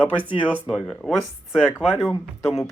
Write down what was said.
На постійній основі. Ось це акваріум, тому.